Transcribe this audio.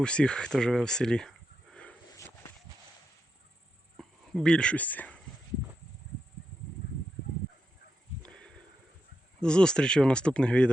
У всіх, хто живе в селі. В більшості. До зустрічі в наступних відео.